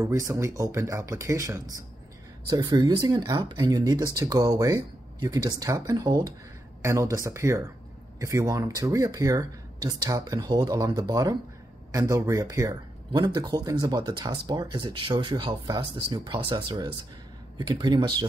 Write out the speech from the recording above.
Recently opened applications. So if you're using an app and you need this to go away, you can just tap and hold and it'll disappear. If you want them to reappear, just tap and hold along the bottom and they'll reappear. One of the cool things about the taskbar is it shows you how fast this new processor is. You can pretty much just